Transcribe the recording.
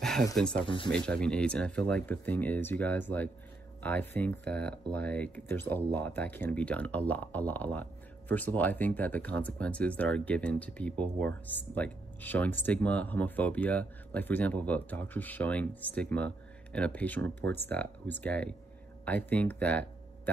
Have been suffering from HIV and AIDS, and I feel like the thing is, you guys, like, I think that like there's a lot that can be done, a lot, a lot, a lot. First of all, I think that the consequences that are given to people who are like showing stigma, homophobia, like for example, if a doctor's showing stigma and a patient reports that who's gay, I think that